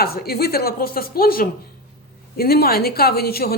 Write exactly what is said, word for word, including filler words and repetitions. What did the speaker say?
І витерла просто спонжем, і немає ні кави, нічого.